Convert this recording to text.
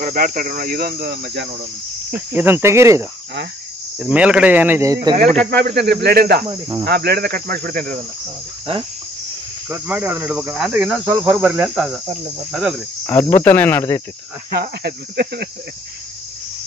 ಬ್ಯಾಡ ತಡ್ರಿ, ಇದೊಂದು ಮಜಾ ನೋಡೋಣ. ಇದನ್ನ ತೆಗೀರಿ, ಇದು ಇದು ಮೇಲ್ಗಡೆ ಏನಿದೆ ಕಟ್ ಮಾಡ್ಬಿಡ್ತೇನೆ ರೀ ಬ್ಲೇಡಿಂದ. ಹಾ, ಬ್ಲೇಡಿಂದ ಕಟ್ ಮಾಡಿಸ್ಬಿಡ್ತೇನೆ ರೀ ಅದನ್ನ. ಕಟ್ ಮಾಡಿ ಅದನ್ನ ಇಡ್ಬೇಕು ಅಂದ್ರೆ ಇನ್ನೊಂದು ಸ್ವಲ್ಪ ಹೊರಗೆ ಬರ್ಲಿ ಅಂತ. ಅದು ಅದಲ್ರಿ, ಅದ್ಭುತನೇ ನಡೆದೈತಿ. ಅದ್ಭುತ.